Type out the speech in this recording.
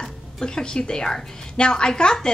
Look how cute they are. Now I got this.